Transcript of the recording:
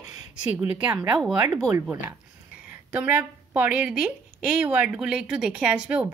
সেগুলোকে আমরা ওয়ার্ড বলবো না। তোমরা পরের দিন এই ওয়ার্ডগুলো একটু দেখে আসবে।